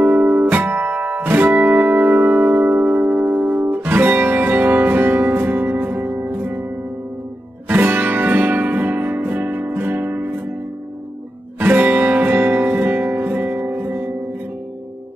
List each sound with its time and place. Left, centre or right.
0.0 s music: right
7.6 s music: right
11.6 s music: right